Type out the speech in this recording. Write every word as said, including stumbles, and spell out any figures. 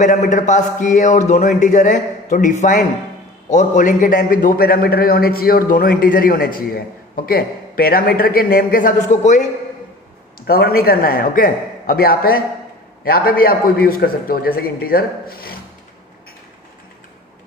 Parameter pass किए और दोनों इंटीजर है तो डिफाइन और कॉलिंग के टाइम पे दो पैरामीटर ही होने चाहिए और दोनों इंटीजर ही होने चाहिए। ओके, पैरामीटर के नेम के साथ उसको कोई कवर नहीं करना है। ओके, अब यहाँ पे यहाँ पे भी आप कोई भी यूज कर सकते हो, जैसे कि इंटीजर।